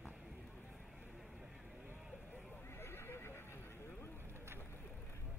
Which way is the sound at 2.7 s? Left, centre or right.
Left.